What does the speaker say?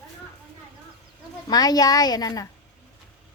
ไม้ยายอันนั้นน่ะ